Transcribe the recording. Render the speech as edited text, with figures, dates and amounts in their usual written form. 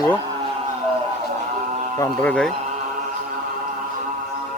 কাউন্টারে যাই।